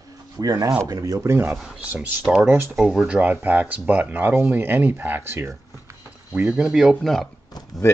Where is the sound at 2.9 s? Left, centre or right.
Centre; by 5.5 s right.